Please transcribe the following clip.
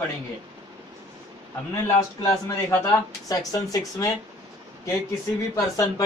पढ़ेंगे। हमने last class में देखा था सेक्शन 6 में कि किसी भी पर्सन पर।